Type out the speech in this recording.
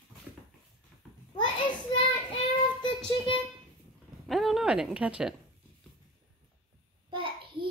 What is that name of the chicken? I don't know. I didn't catch it. But he.